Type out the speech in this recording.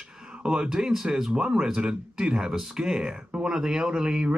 Although Dean says one resident did have a scare. One of the elderly